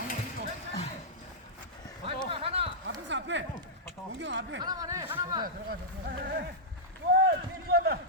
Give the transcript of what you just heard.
마지막 하나. 앞에서 앞에. 공격 앞에. 하나만 해, 하나만. 좋아, 뒤에 좋아한다.